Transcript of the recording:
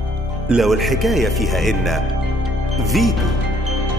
لو الحكاية فيها إن فيتو.